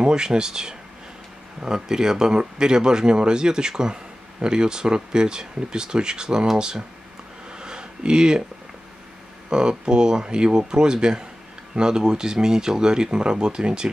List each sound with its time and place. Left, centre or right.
0.0 s speech: centre
7.5 s a sound: right
9.5 s speech: centre